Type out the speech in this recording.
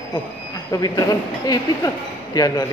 Oh, pinter kan? Pinter. Dia.